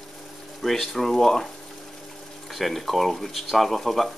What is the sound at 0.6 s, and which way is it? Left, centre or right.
Speech, centre.